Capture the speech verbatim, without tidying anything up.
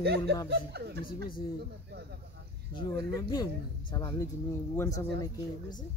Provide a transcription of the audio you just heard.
Wòl m ap jwe. M sipoze jwe wòl lan byen, men sa pa vle di mwen wè m sanble yon nèg ki bouzen.